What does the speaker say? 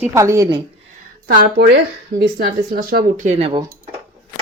ফালিয়ে নিই, তারপরে বিছনা টিছনা সব উঠিয়ে নেব।